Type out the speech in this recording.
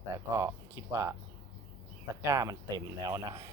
แต่ก็คิดว่า ตะกร้ามันเต็มแล้วนะ